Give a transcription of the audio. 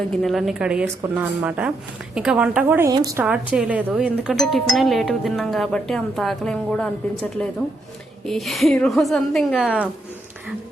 గిన్నెలన్నీ కడిగేసుకున్నాను అనమాట. ఇంకా వంట కూడా ఏం స్టార్ట్ చేయలేదు, ఎందుకంటే టిఫినే లేటుగా తిన్నాం కాబట్టి అంత ఆకలి ఏం కూడా అనిపించట్లేదు. ఈ రోజంతా ఇంకా.